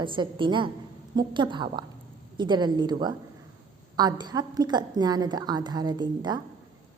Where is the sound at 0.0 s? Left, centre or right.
Right.